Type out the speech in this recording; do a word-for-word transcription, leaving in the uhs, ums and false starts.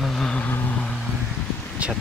छत।